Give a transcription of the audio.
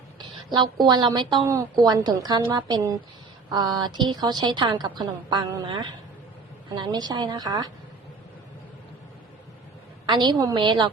เรากวนเราไม่ต้องกวนถึงขั้นว่าเป็น ที่เขาใช้ทานกับขนมปังนะ อันนั้นไม่ใช่นะคะ อันนี้ homemade เรา